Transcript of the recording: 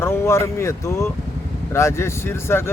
वारंवार मी येतो. राजेश क्षीरसागर.